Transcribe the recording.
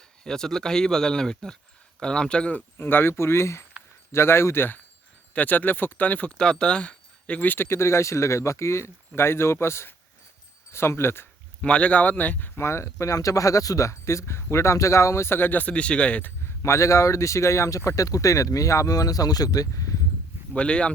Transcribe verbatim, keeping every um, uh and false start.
याच्यातलं काहीही बघायला नाही भेटणार, कारण आमच्या ग- गावी पूर्वी ज्या गायी होत्या त्याच्यातल्या फक्त आणि फक्त आता एक वीस टक्के तरी गाई शिल्लक आहेत, बाकी गाई जवळपास संपल्यात. माझ्या गावात नाही मा पण आमच्या भागातसुद्धा तेच. उलट आमच्या गावामध्ये सगळ्यात जास्त देशी गाई आहेत. माझ्या गावात देशी गाई आमच्या पट्ट्यात कुठेही नाहीत, मी हे अभिमानाने सांगू शकतो. भले आम.